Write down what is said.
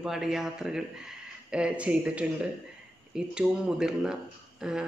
ഒരുപാട് യാത്രകൾ ചെയ്തിട്ടുണ്ട്. ഏറ്റവും മുതിർന്ന.